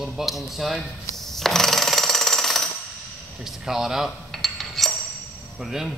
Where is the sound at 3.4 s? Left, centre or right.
Centre.